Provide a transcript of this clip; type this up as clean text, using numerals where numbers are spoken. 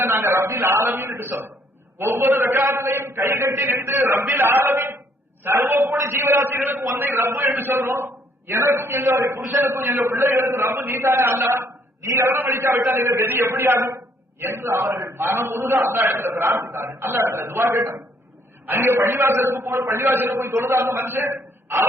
நாங்க ரப்பில் ஆலமீன் என்று சொல்றோம். ஒவ்வொரு ரக்காத்திலையும் கை கட்டி நின்று ரப்பில் ஆலமீன், சர்வ கோடி ஜீவராசிகளுக்கும் உன்னை ரப்பு என்று சொல்றோம். எனக்கும் எங்க புருஷனுக்கும் எங்க பிள்ளைகளுக்கும் ரப்பு நீ தானே அல்ல, நீ கரணம் அளிக்காவிட்டால் எங்க கதி எப்படி ஆகும் என்று அவர்கள் மனமுருக அல்லா இடத்துல பிரார்த்தித்தார்கள். அல்லா இடத்துல துவா கேட்டாங்க. அங்கே பள்ளிவாசலுக்கு போய் தொழுத அந்த மனுஷன்.